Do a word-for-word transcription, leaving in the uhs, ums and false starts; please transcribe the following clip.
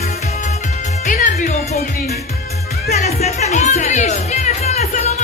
Én nem bírom fogni. Te leszel, te mész elő. Andris, gyere, te leszel a